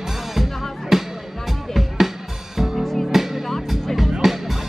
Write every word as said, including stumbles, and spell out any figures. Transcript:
uh, in the hospital for like ninety days, and she's been with oxygen until like a month.